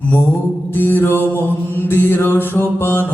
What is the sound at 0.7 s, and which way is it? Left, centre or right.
Mantra, left.